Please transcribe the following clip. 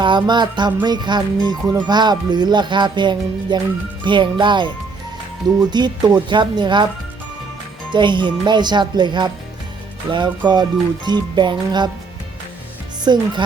ามารถทำให้คันมีคุณภาพหรือราคาแพงยังแพงได้ ดูที่ตูดครับเนี่ยครับ จะเห็นได้ชัดเลยครับ แล้วก็ดูที่แบงค์ครับ ซึ่ง